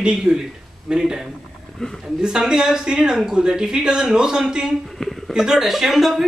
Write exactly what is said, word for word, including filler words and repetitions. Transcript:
Ridicule it many times. And this is something I have seen in Ankur, that if he doesn't know something, he's not ashamed of it.